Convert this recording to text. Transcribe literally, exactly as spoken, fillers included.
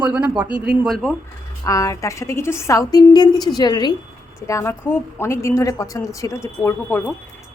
বলবো না, bottle green বলবো। আর তার সাথে কিছু সাউথ ইন্ডিয়ান কিছু জুয়েলারি, যেটা আমার খুব অনেক দিন ধরে পছন্দ ছিল যে পরবো পরবো।